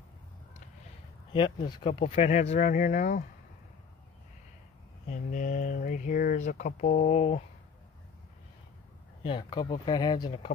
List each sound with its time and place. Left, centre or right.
1.3 s speech: left
5.1 s speech: left
9.2 s speech: centre